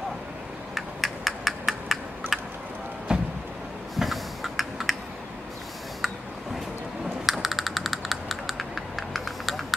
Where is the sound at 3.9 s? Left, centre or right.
Centre.